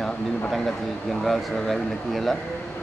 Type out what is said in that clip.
අඳින්න පටන් ගත්තේ ජෙනරාල් සර් ඇවිල්ලා කියලා.